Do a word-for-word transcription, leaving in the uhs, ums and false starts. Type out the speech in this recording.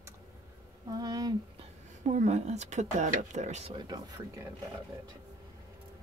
I, where am I? Let's put that up there so I don't forget about it.